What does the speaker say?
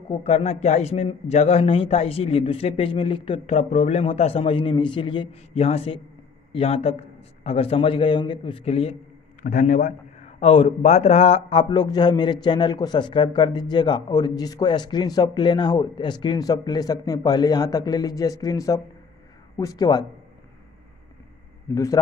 को करना क्या है, इसमें जगह नहीं था इसीलिए दूसरे पेज में लिख तो थोड़ा प्रॉब्लम होता है समझने में, इसीलिए यहाँ से यहाँ तक अगर समझ गए होंगे तो उसके लिए धन्यवाद। और बात रहा, आप लोग जो है मेरे चैनल को सब्सक्राइब कर दीजिएगा और जिसको स्क्रीनशॉट लेना हो तो स्क्रीनशॉट ले सकते हैं, पहले यहाँ तक ले लीजिए स्क्रीनशॉट, उसके बाद दूसरा।